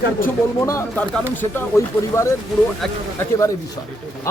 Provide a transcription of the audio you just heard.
কিছু বলবো না, তার কারণ সেটা ওই পরিবারের পুরো একেবারে বিষয়।